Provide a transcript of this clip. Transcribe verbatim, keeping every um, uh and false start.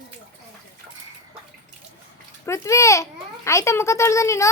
ಪೃಥ್ವಿ, ಆಯ್ತಾ ಮುಖ ತೊಳೆದು ನೀನು?